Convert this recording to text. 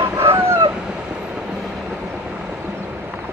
(no speech)